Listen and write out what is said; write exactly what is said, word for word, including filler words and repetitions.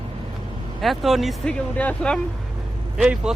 এত নিচ থেকে উঠে আসলাম এই।